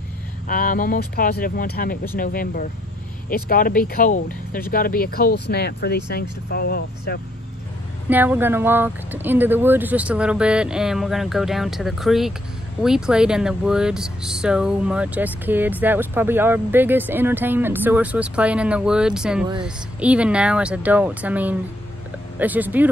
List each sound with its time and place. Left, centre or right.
0.5 s speech: left
8.1 s speech: centre